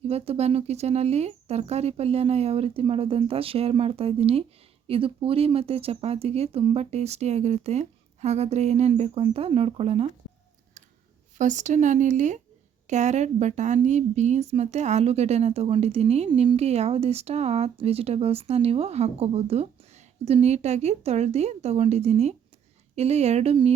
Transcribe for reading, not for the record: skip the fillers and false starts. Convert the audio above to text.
ಇವತ್ತು ಬನ್ನು ಕಿಚನಲ್ಲಿ ತರಕಾರಿ ಪಲ್ಯನ ಯಾವ ರೀತಿ ಮಾಡೋದಂತ ಶೇರ್ ಮಾಡ್ತಾಯಿದ್ದೀನಿ. ಇದು ಪೂರಿ ಮತ್ತು ಚಪಾತಿಗೆ ತುಂಬ ಟೇಸ್ಟಿಯಾಗಿರುತ್ತೆ. ಹಾಗಾದರೆ ಏನೇನು ಬೇಕು ಅಂತ ನೋಡ್ಕೊಳ್ಳೋಣ. ಫಸ್ಟ್ ನಾನಿಲ್ಲಿ ಕ್ಯಾರೆಟ್, ಬಟಾಣಿ, ಬೀನ್ಸ್ ಮತ್ತು ಆಲೂಗೆಡ್ಡೆನ ತೊಗೊಂಡಿದ್ದೀನಿ. ನಿಮಗೆ ಯಾವುದಿಷ್ಟ ಆ ವೆಜಿಟೇಬಲ್ಸ್ನ ನೀವು ಹಾಕ್ಕೋಬೋದು. ಇದು ನೀಟಾಗಿ ತೊಳೆದು ತೊಗೊಂಡಿದ್ದೀನಿ. ಇಲ್ಲಿ ಎರಡು.